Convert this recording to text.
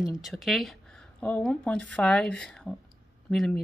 Inch, okay, or 1.5 millimeter.